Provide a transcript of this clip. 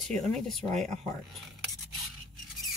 Let me just write a heart.